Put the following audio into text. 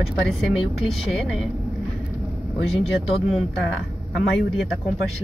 Pode parecer meio clichê, né? Hoje em dia todo mundo tá, a maioria tá compartilhando.